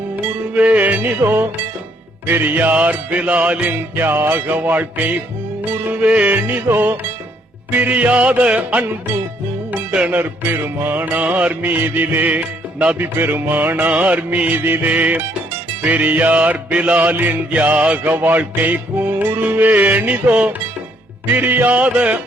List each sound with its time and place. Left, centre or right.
0.5 s music: right
10.1 s music: right
13.0 s music: right